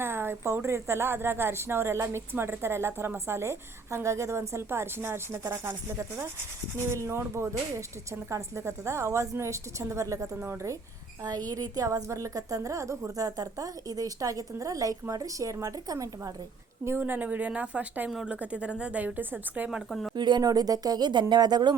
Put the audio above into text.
Powder ಇರ್ತಲ್ಲ, ಅದ್ರಾಗ ಅರಿಶಿನ ಅವರೆಲ್ಲ ಮಿಕ್ಸ್ ಮಾಡಿರ್ತಾರೆ ಎಲ್ಲ ಥರ ಮಸಾಲೆ. ಹಾಗಾಗಿ ಅದು ಒಂದು ಸ್ವಲ್ಪ ಅರಿಶಿನ ಅರಿಶಿನ ಥರ ಕಾಣಿಸ್ಲಿಕತ್ತದ. ನೀವು ಇಲ್ಲಿ ನೋಡ್ಬೋದು ಎಷ್ಟು ಚಂದ ಕಾಣಿಸ್ಲಿಕತ್ತದ. ಅವಾಜ್ನು ಎಷ್ಟು ಚಂದ ಬರ್ಲಿಕತ್ತದ ನೋಡ್ರಿ. ಈ ರೀತಿ ಅವಾಜ್ ಬರ್ಲಿಕತ್ತಂದ್ರೆ ಅದು ಹುರಿದ ಅರ್ಥ. ಇದು ಇಷ್ಟ ಆಗೈತಂದ್ರೆ ಲೈಕ್ ಮಾಡಿರಿ, ಶೇರ್ ಮಾಡಿರಿ, ಕಮೆಂಟ್ ಮಾಡಿರಿ. ನೀವು ನನ್ನ ವಿಡಿಯೋನ ಫಸ್ಟ್ ಟೈಮ್ ನೋಡ್ಲಿಕತ್ತಿದ್ರಂದ್ರೆ ದಯವಿಟ್ಟು ಸಬ್ಸ್ಕ್ರೈಬ್ ಮಾಡ್ಕೊಂಡು ವಿಡಿಯೋ ನೋಡಿದ್ದಕ್ಕಾಗಿ ಧನ್ಯವಾದಗಳು.